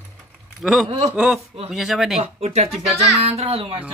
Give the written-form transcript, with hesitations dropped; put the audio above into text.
Oh, punya siapa nih? Wah, udah dibaca mantra loh, Mas.